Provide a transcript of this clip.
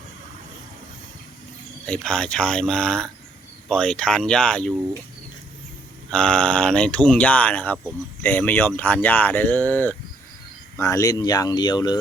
ได้พาชายมา ปล่อยทานหญ้าอยู่ ในทุ่งหญ้านะครับผมแต่ไม่ยอมทานหญ้าเด้อ มาเล่นอย่างเดียวเล